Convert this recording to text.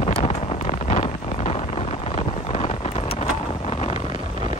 (no speech)